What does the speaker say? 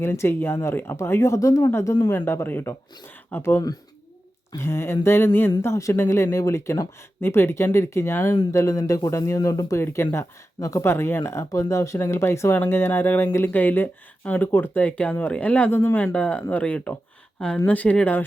ചെയ്യാമെന്ന് പറയും. അപ്പോൾ അയ്യോ അതൊന്നും വേണ്ട അതൊന്നും വേണ്ട പറയും കേട്ടോ. അപ്പം എന്തായാലും നീ എന്താവശ്യമുണ്ടെങ്കിലും എന്നെ വിളിക്കണം, നീ പേടിക്കാണ്ടിരിക്കുക, ഞാനുണ്ടല്ലോ നിന്റെ കൂടെ, നീ ഒന്നുകൊണ്ടും പേടിക്കണ്ട എന്നൊക്കെ പറയുകയാണ്. അപ്പോൾ എന്താവശ്യമുണ്ടെങ്കിലും പൈസ വേണമെങ്കിൽ ഞാൻ ആരുടെയെങ്കിലും കയ്യിൽ അങ്ങോട്ട് കൊടുത്തയക്കാമെന്ന് പറയും. അല്ല അതൊന്നും വേണ്ട എന്ന് പറയും കേട്ടോ. എന്നാൽ ശരിയെടാ.